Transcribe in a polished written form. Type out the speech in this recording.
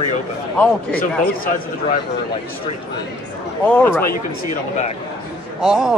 Open. Oh, okay. So both sides of the driver are like straight through. That's All right. why you can see it on the back. Oh.